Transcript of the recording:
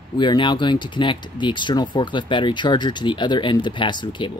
We are now going to connect the external forklift battery charger to the other end of the pass-through cable.